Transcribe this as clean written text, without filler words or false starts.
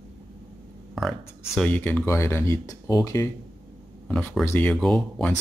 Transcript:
All right, so you can go ahead and hit OK. And of course, there you go. Once